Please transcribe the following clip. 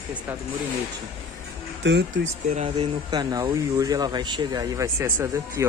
Testado Morenete. Tanto esperado aí no canal e hoje ela vai chegar e vai ser essa daqui, ó.